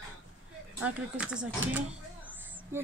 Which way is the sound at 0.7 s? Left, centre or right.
Centre.